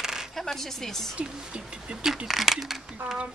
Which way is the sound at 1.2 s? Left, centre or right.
Right.